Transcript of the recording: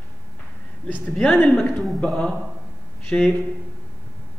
الاستبيان المكتوب بقى شيء.